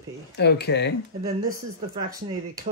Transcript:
Okay. And then this is the fractionated